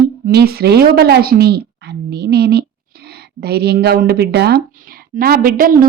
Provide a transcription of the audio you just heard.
మీ శ్రేయోభిలాషిని, అన్నీ నేనే. ధైర్యంగా ఉండు బిడ్డా. నా బిడ్డలను.